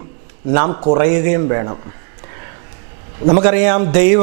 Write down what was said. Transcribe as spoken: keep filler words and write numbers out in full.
നാം കുറയുകയും വേണം. നമുക്കറിയാം, ദൈവം.